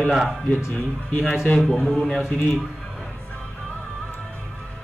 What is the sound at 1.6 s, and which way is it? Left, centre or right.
Speech, centre.